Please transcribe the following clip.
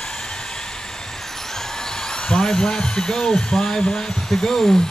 5 laps to go, 5 laps to go.